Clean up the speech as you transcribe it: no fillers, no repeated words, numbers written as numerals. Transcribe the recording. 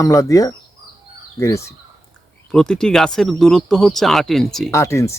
কামলা দিয়ে গেড়েছি। প্রতিটি গাছের দূরত্ব হচ্ছে 8 ইঞ্চি। 8 ইঞ্চি।